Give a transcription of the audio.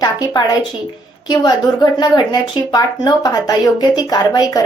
टाकी पाडायची किंवा दुर्घटना घडण्याची वाट न पाहता योग्य ती कारवाई.